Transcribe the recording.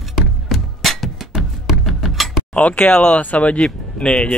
Oke, halo sahabat Jeep. Nih,